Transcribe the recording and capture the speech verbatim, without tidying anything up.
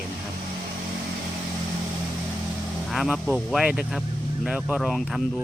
นะครับ หามาปลูกไว้นะครับ แล้วก็ลองทำดู